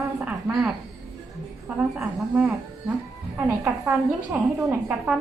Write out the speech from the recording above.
างสะอาดมาก ฟันล่างสะอาดมากๆนะอันไหนกัดฟันยิ้มแฉ่งให้ดูหน่อยกัดฟัน